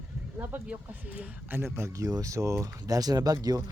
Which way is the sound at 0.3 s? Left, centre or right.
Right.